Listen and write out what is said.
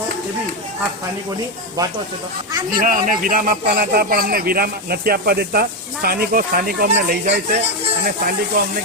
એવી આ સ્થાનિકોની વાતો છે. તો જી હા, અમે વિરામ આપવાના હતા, પણ અમને વિરામ નથી આપવા દેતા સ્થાનિકો. સ્થાનિકો અમને લઈ જાય છે અને સ્થાનિકો અમને.